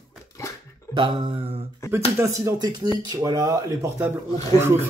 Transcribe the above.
Ben, petit incident technique, voilà, les portables ont trop chauffé.